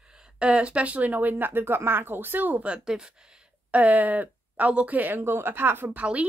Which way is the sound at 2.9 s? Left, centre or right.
Centre.